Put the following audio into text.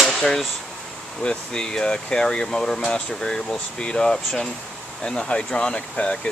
Filters with the Carrier Motormaster variable speed option and the hydronic package.